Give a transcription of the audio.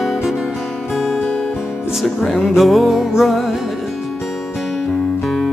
It's a grand old ride.